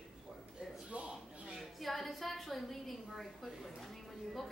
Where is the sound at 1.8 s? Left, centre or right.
Centre.